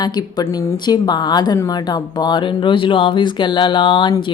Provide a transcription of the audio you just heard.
నాకు ఇప్పటి నుంచి బాధ అనమాట, అబ్బా 2 రోజులు ఆఫీస్కి వెళ్ళాలా అని.